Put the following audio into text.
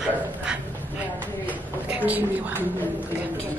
Look how cute you are. Look how cute.